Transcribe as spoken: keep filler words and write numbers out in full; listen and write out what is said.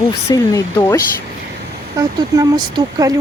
Був сильний дощ, а тут на мосту.